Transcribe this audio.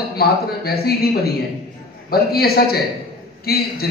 मात्र वैसे ही नहीं बनी है, बल्कि ये सच है कि।